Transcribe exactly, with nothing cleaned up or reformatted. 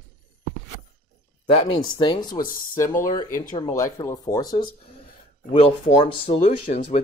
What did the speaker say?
That means things with similar intermolecular forces will form solutions with